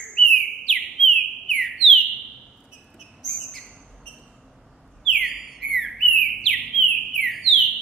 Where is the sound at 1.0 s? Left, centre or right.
Centre.